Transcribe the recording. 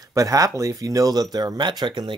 But happily, if you know that they're metric and they